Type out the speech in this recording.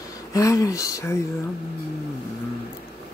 And I'm going to show you.